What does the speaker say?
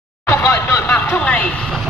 Cuộc gọi nội mạng trong ngày.